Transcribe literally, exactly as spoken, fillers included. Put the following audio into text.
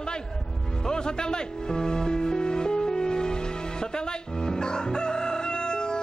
दाइ, ओ Satyal दाइ, Satyal दाइ।